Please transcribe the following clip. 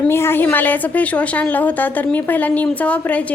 मी हा हिमालयाचा फेसवॉश आणला होता, तर मी पहिला नीमचा वापरायचे.